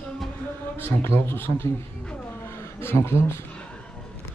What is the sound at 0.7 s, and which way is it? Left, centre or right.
Speech, left.